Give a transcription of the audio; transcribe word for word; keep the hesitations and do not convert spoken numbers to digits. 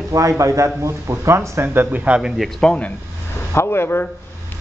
By that multiple constant that we have in the exponent. However,